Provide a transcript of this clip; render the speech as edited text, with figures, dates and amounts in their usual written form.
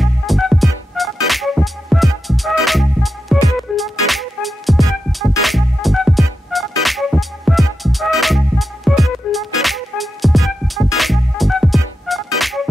(no speech)